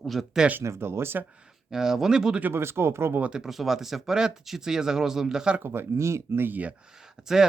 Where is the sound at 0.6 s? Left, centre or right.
Right.